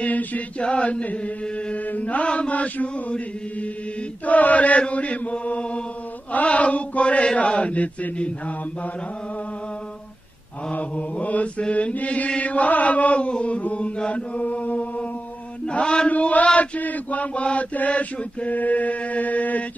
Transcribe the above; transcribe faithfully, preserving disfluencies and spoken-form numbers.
Nyinshi cyane n'amashuri, itorero urimo, aho ukorera ndetse n'intambara, aho hose ni iwabo w'urungano, nta n'uwacikwa ngo ateshuke.